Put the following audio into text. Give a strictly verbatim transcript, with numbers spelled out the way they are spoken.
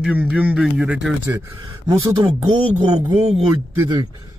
ビュンビュンビュン揺れてるし、もう外もゴーゴーゴーゴー言ってて。